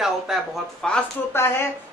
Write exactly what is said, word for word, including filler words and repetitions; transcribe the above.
क्या होता है, बहुत फास्ट होता है।